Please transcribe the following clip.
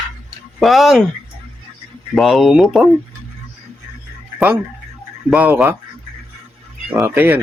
Pang! Baho mo, Pang. Pang, baho ka? Okay.